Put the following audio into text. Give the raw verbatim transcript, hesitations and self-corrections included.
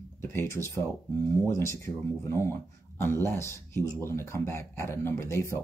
The Patriots felt more than secure moving on unless he was willing to come back at a number they felt.